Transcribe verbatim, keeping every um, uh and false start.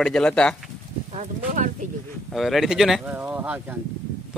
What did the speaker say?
પડી ગયેલા હતા. હવે રેડી થઈ ગયું ને?